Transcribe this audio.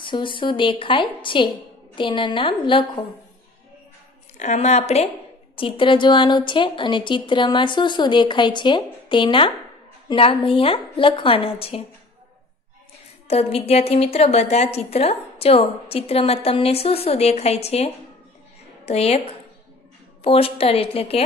શું શું દેખાય છે તેના નામ લખો. આમાં આપણે ચિત્ર જોવાનું છે અને ચિત્રમાં શું શું દેખાય છે તેના નામ અહીંયા લખવાના છે. તો વિદ્યાર્થી મિત્રો, બધા ચિત્ર જો. ચિત્રમાં તમને શું શું દેખાય છે? તો એક પોસ્ટર એટલે કે